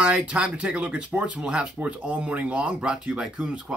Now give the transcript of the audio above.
All right, time to take a look at sports, and we'll have sports all morning long, brought to you by Coons.